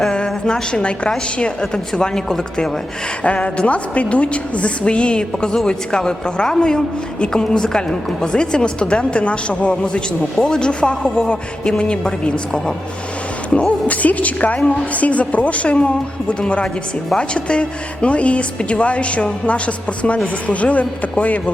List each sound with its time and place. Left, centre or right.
0.1 s a woman's voice: centre
3.2 s a man's voice: left
10.4 s speech: centre
10.7 s a man's voice: left
11.0 s a man's voice: centre
13.8 s a woman's voice: left